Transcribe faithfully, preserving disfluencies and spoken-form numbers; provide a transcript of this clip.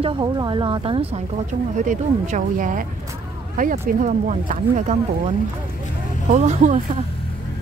咗好耐啦，等咗成個鐘啊，佢哋都唔做嘢，喺入邊佢話冇人等嘅根本，好啦好啦。